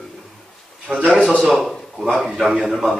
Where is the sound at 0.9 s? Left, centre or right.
Right.